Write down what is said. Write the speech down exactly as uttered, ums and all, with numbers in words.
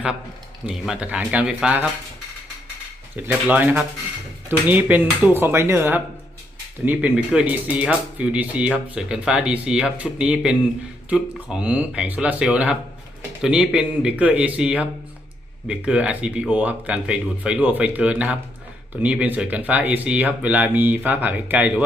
ครับนี่มาตรฐานการไฟฟ้าครับ เสร็จเรียบร้อยนะครับ ตัวนี้เป็นตู้ combiner ครับ ตัวนี้เป็นเบรกเกอร์ DC ครับฟิวส์ DC ครับเสริกันฟ้า DC ครับ ชุดนี้เป็นชุดของแผงโซลาร์เซลล์นะครับ ตัวนี้เป็นเบรกเกอร์ AC ครับ เบรกเกอร์ RCBO ครับการไฟดูดไฟรั่วไฟเกินนะครับ ตัวนี้เป็นเสริกันฟ้า AC ครับ เวลามีฟ้าผ่าไกลๆหรือว่า